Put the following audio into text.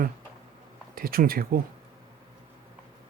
대충 재고.